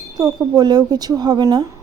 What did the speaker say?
তো ওকে বলেও কিছু হবে না।